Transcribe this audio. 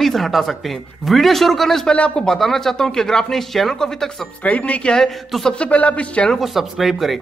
से हटा सकते हैं। वीडियो शुरू करने से पहले आपको बताना चाहता हूं कि अगर आपने इस चैनल को अभी तक सब्सक्राइब नहीं किया है तो सबसे पहले आप इस चैनल को सब्सक्राइब करें।